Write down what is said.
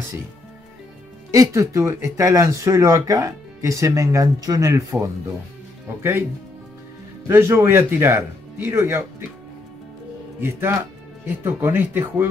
Así. Esto está el anzuelo acá que se me enganchó en el fondo, ¿ok? Entonces yo voy a tirar, tiro y está esto con este juego.